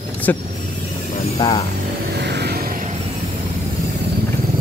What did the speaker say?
Set. Mantap.